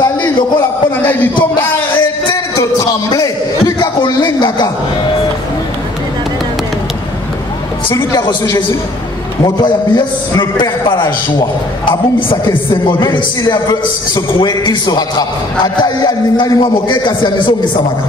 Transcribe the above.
Ezali lokola mpo na ngai litomba. Arrêtez de trembler. Tika kolengaka. Celui qui a reçu Jésus moto ayambi Yesu ne perd pas la joie. Abungisaka esengo te. Même s'il est un peu secoué, il se rattrape. Ata ye aningani mwa moke, kasi amizongisamaka.